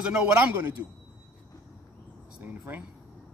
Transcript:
To know what I'm gonna do. Stay in the frame.